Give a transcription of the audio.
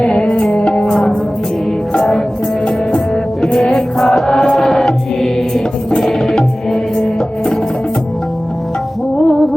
हम भी तख्ते खाली। हो।